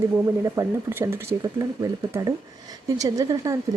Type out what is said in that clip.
భూమి నీడ పడినప్పుడు చంద్రుడు చీకటిలోనికి వెళ్ళిపోతాడు. దీన్ని చంద్రగ్రహణం అని.